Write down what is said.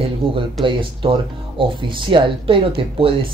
El Google Play Store oficial, pero te puedes